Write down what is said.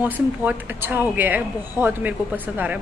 मौसम बहुत अच्छा हो गया है, बहुत मेरे को पसंद आ रहा है।